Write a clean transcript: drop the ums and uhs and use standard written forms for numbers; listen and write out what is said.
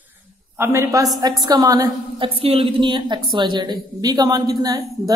अब मेरे पास x का मान है, x की वैल्यू कितनी है, x Y Z है। B का मान कितना है,